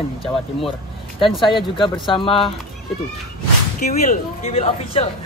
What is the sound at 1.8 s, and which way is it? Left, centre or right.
Speech, centre.